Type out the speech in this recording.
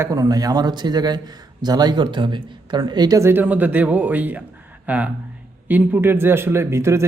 কোনো নাই। আমার হচ্ছে এই জায়গায় ঝালাই করতে হবে, কারণ এইটা যেটার মধ্যে দেবো ওই ইনপুটের যে আসলে ভিতরে যে।